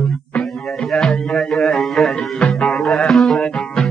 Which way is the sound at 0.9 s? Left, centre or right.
Centre.